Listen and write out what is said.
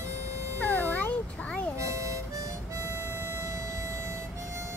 Oh, I try it.